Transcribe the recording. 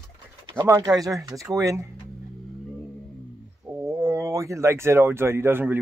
Come on, Kaiser. Let's go in. Oh, he likes it outside. He doesn't really